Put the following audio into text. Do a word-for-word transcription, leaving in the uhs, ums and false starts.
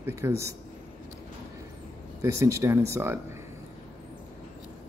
because they're cinched down inside.